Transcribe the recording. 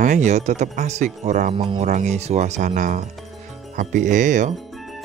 Ya tetep asik, ora mengurangi suasana apike ya.